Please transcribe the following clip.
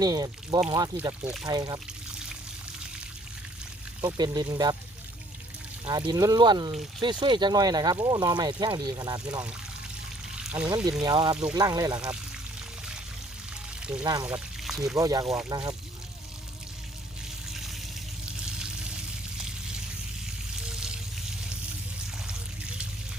นี่บ่เหมาะที่จะปลูกไผ่ครับ ต้องเป็นดินแบบ ดินล้วนๆซุยๆจักหน่อยนะครับโอ้หน่อไม้แท่งดีขนาดพี่น้อง อันนี้มันดินเหนียวครับลูกลั่งเลยเหรอครับ ถึงน้ำมันก็ฉีดว่าอยากออกนะครับ